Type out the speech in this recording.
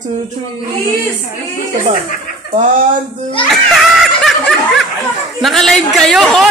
2, 3. Isa pa. 1, 2. Naka-live kayo, hoy!